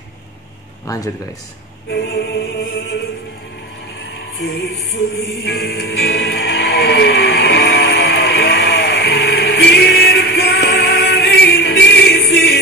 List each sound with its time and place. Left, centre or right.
0.8 s speech: centre
1.9 s music: left
4.4 s music: left